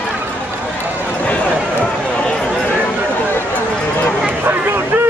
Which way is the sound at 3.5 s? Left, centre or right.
Left.